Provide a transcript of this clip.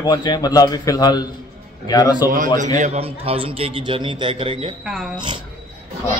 पहुंचे हैं, मतलब अभी फिलहाल 1100 में पहुंच गए। अब हम 1000K की जर्नी तय करेंगे। हाँ।